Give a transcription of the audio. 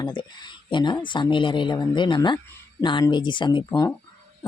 ஏன்னா சமையலறையில் வந்து நம்ம நான்வெஜ்ஜு சமைப்போம்.